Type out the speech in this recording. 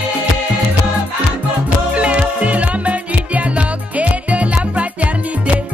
Merci l'homme du dialogue et de la fraternité.